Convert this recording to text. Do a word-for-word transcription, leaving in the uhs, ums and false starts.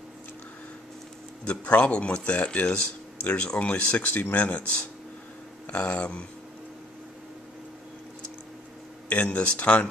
The problem with that is there's only sixty minutes um, in this time.